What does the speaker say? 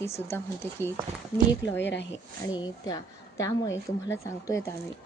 तीसुद्धा म्हणते की मी एक लॉयर आहे आणि त्यामुळे तुम्हाला सांगतोय आम्ही.